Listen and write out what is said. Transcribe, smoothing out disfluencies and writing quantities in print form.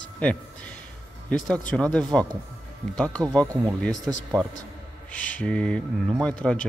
Este acționat de vacuum. Dacă vacuumul este spart și nu mai trage